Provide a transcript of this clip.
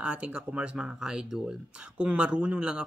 Ating kakumars, mga ka-idol. Kung marunong lang.